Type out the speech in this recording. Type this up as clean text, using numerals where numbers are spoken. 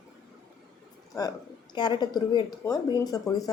கேரட்டை துருவி எடுத்துக்கோங்க. பீன்ஸை பொடிசாக.